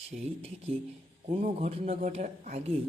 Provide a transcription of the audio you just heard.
সেই থেকে কোনো ঘটনা ঘটার আগেই।